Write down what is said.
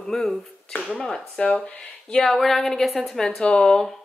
Move to Vermont. So yeah, we're not gonna get sentimental.